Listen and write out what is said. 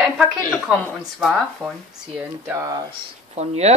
Ein Paket bekommen und zwar von Sientas, von Jörg.